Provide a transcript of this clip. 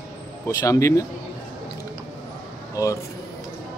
कौशाम्बी में। और।